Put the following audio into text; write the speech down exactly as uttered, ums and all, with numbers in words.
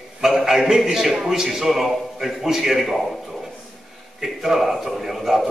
Ma ai medici a cui si sono, a cui si è rivolto, che tra l'altro gli hanno dato